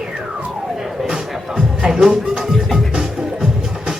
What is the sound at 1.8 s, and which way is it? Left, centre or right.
Speech, right.